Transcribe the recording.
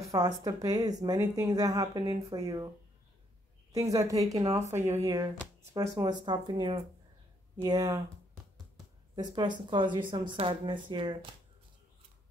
Faster pace. Many things are happening for you. Things are taking off for you here. This person was stopping you. Yeah. This person caused you some sadness here.